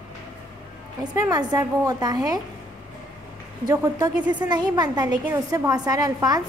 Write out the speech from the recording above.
इसमें मसदर वो होता है जो ख़ुद तो किसी से नहीं बनता, लेकिन उससे बहुत सारे अल्फाज।